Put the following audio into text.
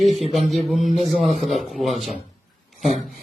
Diyor ki ben diyor bunu ne zamana kadar kullanacağım?